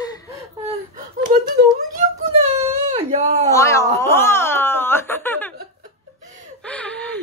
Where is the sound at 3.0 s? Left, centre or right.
Centre.